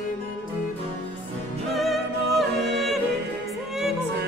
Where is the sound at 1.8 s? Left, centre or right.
Centre.